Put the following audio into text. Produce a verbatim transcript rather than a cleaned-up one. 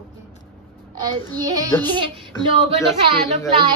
ये ये लोगों ने ख्याल।